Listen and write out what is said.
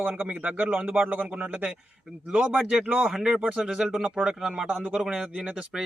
కనుక మీకు దగ్గరలో అందుబాటులో కనుక్కున్నట్లయితే లో బడ్జెట్ లో 100% రిజల్ట్ ఉన్న ప్రోడక్ట్ అనమాట. అందుకొరకు నేను దీని అయితే స్ప్రే.